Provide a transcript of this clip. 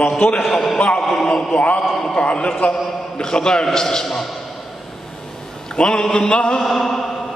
وطرحت بعض الموضوعات المتعلقة بقضايا الاستثمار، ومن ضمنها.